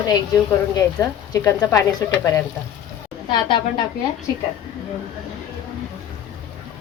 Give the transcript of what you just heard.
एकजीव करून घ्यायचं चिकनचं पाणी सुटेपर्यंत. तर आता आपण टाकूया चिकन.